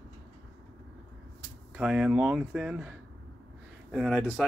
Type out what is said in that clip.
Cayenne long thin. And then I decided